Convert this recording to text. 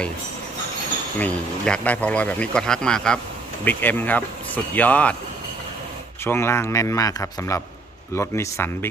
นี่อยากได้เพลาลอยแบบนี้ก็ทักมาครับ Big M ครับ สุดยอด ช่วงล่างแน่นมากครับสำหรับรถนิสสัน Big